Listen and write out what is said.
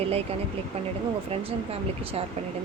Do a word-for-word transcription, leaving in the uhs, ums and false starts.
Bell ஐக்கானையும் click பண்ணிவிடுங்க. உங்கள் ஃப்ரெண்ட்ஸ் அண்ட் ஃபேமிலிக்கு ஷேர் பண்ணிவிடுங்க.